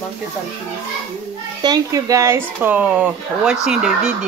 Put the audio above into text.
Thank you guys for watching the video.